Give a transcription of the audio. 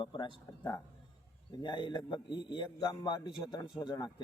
વપરાશ કરતા. ત્યાં એ લગભગ એ એક ગામમાં 250-300 જણા.